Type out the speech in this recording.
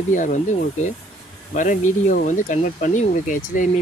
AVR வந்து உங்களுக்கு வர வீடியோவை வந்து கன்வெர்ட் பண்ணி உங்களுக்கு HDMI.